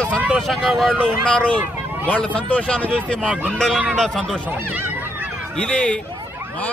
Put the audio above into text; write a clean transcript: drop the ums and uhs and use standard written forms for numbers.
సంతోషంగా వాళ్ళు ఉన్నారు. వాళ్ళ సంతోషాన్ని చూస్తే మా గుండెల నిండా సంతోషం ఉంది. ఇది మా.